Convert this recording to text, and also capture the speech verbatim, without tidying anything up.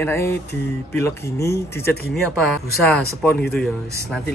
Enaknya dipilok gini, dicat gini apa busa spon gitu ya. Nanti.